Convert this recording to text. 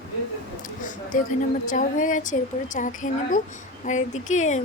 তো এখানে আমার চা হয়ে গেছে, এরপরে চা খেয়ে নেব। আর এদিকে।